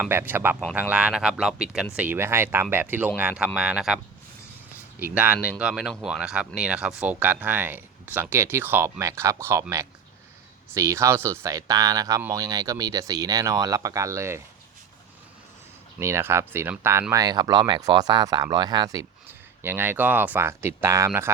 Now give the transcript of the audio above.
แบบฉบับของทางร้านนะครับ เราปิดกันสีไว้ให้ตามแบบที่โรงงานทำมานะครับ อีกด้านหนึ่งก็ไม่ต้องห่วงนะครับ นี่นะครับโฟกัสให้สังเกตที่ขอบแม็กครับขอบแม็ก สีเข้าสุดสายตานะครับ มองยังไงก็มีแต่สีแน่นอนรับประกันเลย นี่นะครับ สีน้ำตาลไหมครับล้อแม็กฟอร์ซ่า350 ยังไงก็ฝากติดตามนะครับ